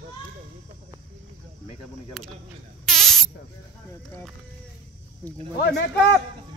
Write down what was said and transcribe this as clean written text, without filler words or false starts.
Makeup উনি গেল। ওই মেকআপ।